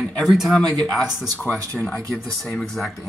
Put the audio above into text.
And every time I get asked this question, I give the same exact